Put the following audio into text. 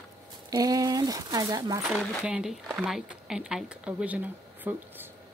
And I got my favorite candy, Mike and Ike Original Fruits.